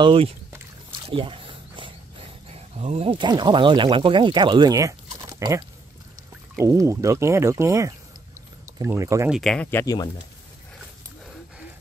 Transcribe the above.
Ơi. Dạ. Gắn cá nhỏ bạn ơi, lạng bạn có gắn với cá bự rồi nha. Nè. Ủ, được nghe, được nghe. Cái mương này có gắn với cá chết với mình rồi.